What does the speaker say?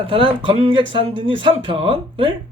나타난 검객산진이 3편을.